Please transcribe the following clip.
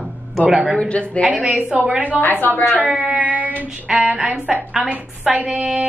But whatever. We were just there. Anyway, so we're gonna go to church, and I'm excited.